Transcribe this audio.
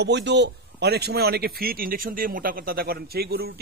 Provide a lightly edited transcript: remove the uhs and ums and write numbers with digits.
অবৈধ অনেক সময় অনেকে ফিট ইনজেকশন দিয়ে মোটা তাজা করেন, সেই গরুটি।